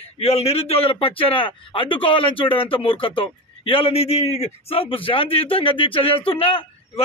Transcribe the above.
ఇవాళ నిరుద్యోగుల పక్షాన అడ్డుకోవాలని చూడడం ఎంత మూర్ఖత్వం. ఇవాళ నీది శాంతియుతంగా దీక్ష చేస్తున్నా.